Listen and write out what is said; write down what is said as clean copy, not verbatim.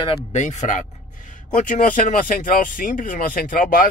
Era bem fraco. Continua sendo uma central simples, uma central básica.